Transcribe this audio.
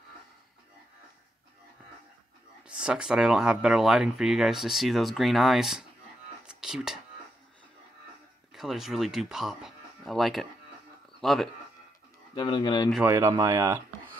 Sucks that I don't have better lighting for you guys to see those green eyes. It's cute. The colors really do pop. I like it. Love it. Definitely gonna enjoy it on my